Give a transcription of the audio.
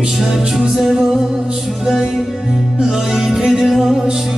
Шаб чу зебо шудаӣ, лоиқи дилҳо.